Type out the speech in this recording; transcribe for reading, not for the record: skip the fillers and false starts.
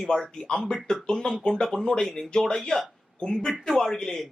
வாழ்த்தி அம்பிட்டு துன்னம் கொண்ட பொன்னுடை நெஞ்சோடைய கும்பிட்டு வாழ்கிறேன்.